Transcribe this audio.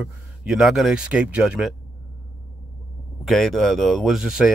You're not going to escape judgment. Okay, what does it say?